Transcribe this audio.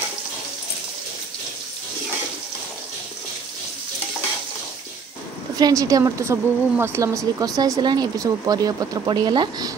ତ ଫ୍ରେଣ୍ଡସ୍, ଏଠି ଆମର ତ ସବୁ ମସଲା ମସଲି କଷା ହେଇସାରିଲାଣି। ଏବେ ସବୁ ପରିବା ପତ୍ର ପଡ଼ିଗଲା।